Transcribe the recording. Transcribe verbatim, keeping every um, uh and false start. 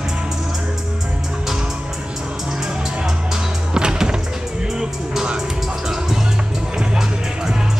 Beautiful.